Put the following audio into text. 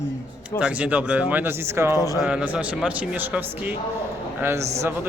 Tak, dzień dobry. Moje nazwisko, nazywam się Marcin Mieszkowski. Z zawodu